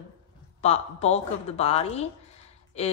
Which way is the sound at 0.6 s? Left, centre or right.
Left.